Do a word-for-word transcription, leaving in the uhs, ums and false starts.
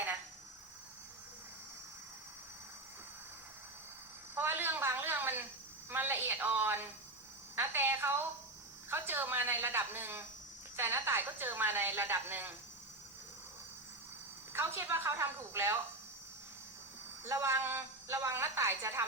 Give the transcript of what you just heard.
นะ เพราะว่าเรื่องบางเรื่องมันมันละเอียดอ่อน นะแต่เขาเขาเจอมาในระดับหนึ่งแต่น้าต่ายก็เจอมาในระดับหนึ่ง เขาคิดว่าเขาทำถูกแล้ว ระวังระวังน้าต่ายจะทำ